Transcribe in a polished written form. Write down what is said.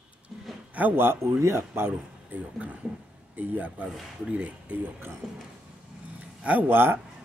A wá orí àparò ẹyọ kan, ẹyẹ àparò orí rẹ̀ ẹyọ kan. A wá.